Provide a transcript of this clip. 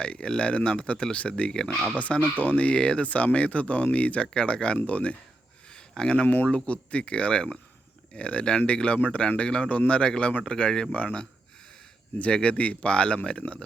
എല്ലാവരും നടത്തത്തിൽ ശ്രദ്ധിക്കുകയാണ്. അവസാനം തോന്നി, ഏത് സമയത്ത് തോന്നി ഈ ചക്ക അടക്കാൻ തോന്നി. അങ്ങനെ മുകളിൽ കുത്തി കയറുകയാണ്. ഏത് 2 kilometre, 2 kilometre, 1.5 kilometre കഴിയുമ്പോഴാണ് ജഗതി പാലം വരുന്നത്.